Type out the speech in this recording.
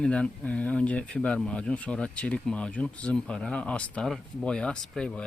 Yeniden önce fiber macun, sonra çelik macun, zımpara, astar, boya, sprey boya.